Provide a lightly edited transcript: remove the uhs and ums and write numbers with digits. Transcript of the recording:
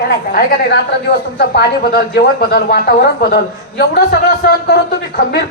आहे का नाही? रात्रंदिवस तुमचं पाणी बदल, जेवण बदल, वातावरण बदल, एवढं सगळं सहन करून तुम्ही खंबीर.